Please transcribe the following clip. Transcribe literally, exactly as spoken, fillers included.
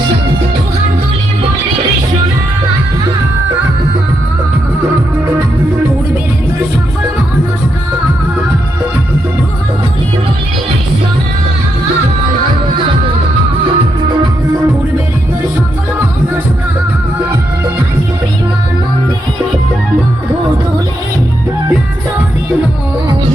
দুহাত তুলে বলে কৃষ্ণ নাম, পূর্বের তোর সকল মনস্কাম। দুহাত তুলে বলে কৃষ্ণ নাম, পূর্বের তোর সকল মনস্কাম। আজি প্রেমানন্দে বাহু তুলে নাচরে মন।